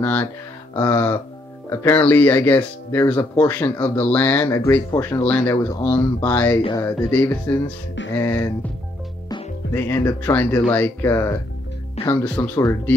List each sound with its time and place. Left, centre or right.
0.0 s speech: centre
6.6 s speech: centre
9.8 s speech: centre